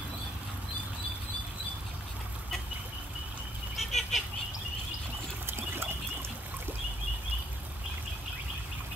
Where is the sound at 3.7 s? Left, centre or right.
Centre.